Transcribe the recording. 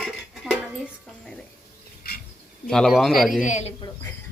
మొన్న తీసుకున్నది. చాలా బాగుంది రాజీ. కర్రీ చేయాలి ఇప్పుడు.